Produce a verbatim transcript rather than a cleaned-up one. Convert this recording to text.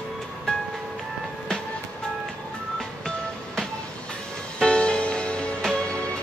(no speech)